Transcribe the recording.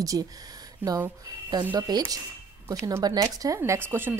Now turn the page. Question number next है। Next question.